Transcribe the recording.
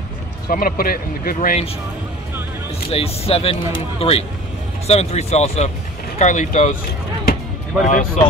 So I'm gonna put it in the good range. This is a 7.3. 7.3 salsa, Carlitos.